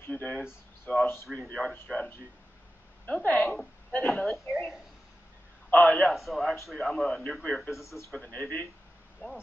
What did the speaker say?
Few days, so I was just reading The Art of Strategy. Okay. Is that the military? Yeah, so actually, I'm a nuclear physicist for the Navy. Oh.